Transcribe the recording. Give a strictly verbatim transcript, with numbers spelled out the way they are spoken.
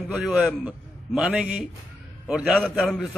को जो है मानेगी और ज्यादातर हम।